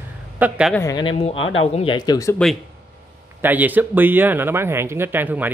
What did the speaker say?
Tất cả các hàng anh em mua ở đâu cũng vậy, trừ Shopee. Tại vì Shopee á, là nó bán hàng trên cái trang thương mại.